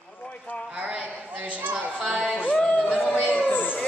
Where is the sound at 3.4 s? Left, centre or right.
Left.